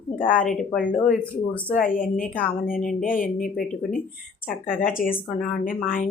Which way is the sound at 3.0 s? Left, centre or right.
Left.